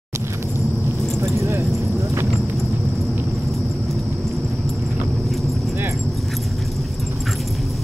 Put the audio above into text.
If I do this, there.